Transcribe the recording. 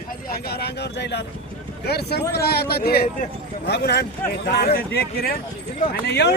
अंगावर अंगावर जाईल. घर संपला आता ते. मागून आण.